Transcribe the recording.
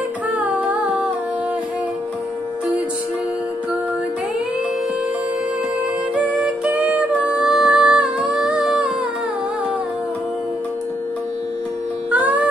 देखा है तुझको देर के बाद।